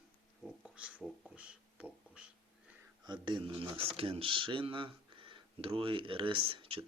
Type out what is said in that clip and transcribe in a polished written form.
Фокус, фокус, фокус. Один у нас Кеншина, другий RS.